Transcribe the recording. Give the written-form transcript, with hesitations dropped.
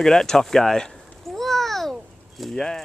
Look at that tough guy. Whoa! Yeah.